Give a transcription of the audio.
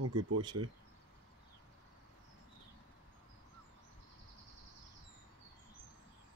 Good boy too.